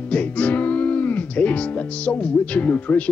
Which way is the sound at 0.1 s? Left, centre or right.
Left.